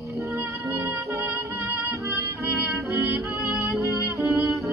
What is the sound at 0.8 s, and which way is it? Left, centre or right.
Music, right.